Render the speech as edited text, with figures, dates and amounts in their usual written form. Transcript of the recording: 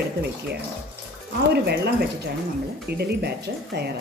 എടുത്ത് വെക്കുകയാണ്. ആ ഒരു വെള്ളം വെച്ചിട്ടാണ് നമ്മൾ ഇഡലി ബാറ്റർ തയ്യാറാക്കുന്നത്.